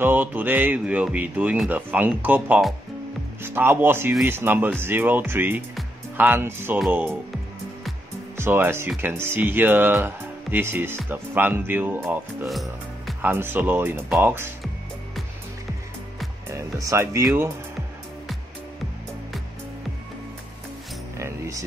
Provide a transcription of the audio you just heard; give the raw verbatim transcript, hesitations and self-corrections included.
So today we will be doing the Funko Pop Star Wars series number zero three, Han Solo. So as you can see here, this is the front view of the Han Solo in the box, and the side view, and this